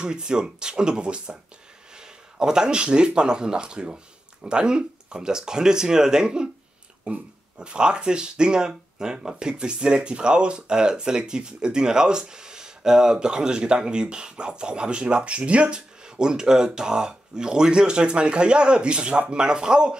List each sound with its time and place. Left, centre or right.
0.0 s speech: right
16.2 s speech: centre